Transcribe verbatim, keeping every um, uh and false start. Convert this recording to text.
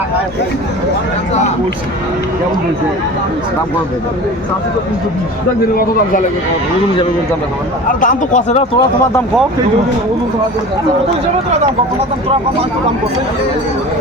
কেমন বলছে? দাম কত দেবে? কত দাম চালে ওজন হিসাবে করে দাম রাখবেন। আর দাম তো কষে না, তোরা তোমার দাম কম, ওজন হিসাবে তোরা দাম কম, তোমার দাম তোরা কম, মানুষ দাম করছে।